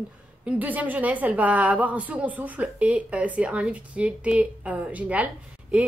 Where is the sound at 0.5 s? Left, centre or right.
Right.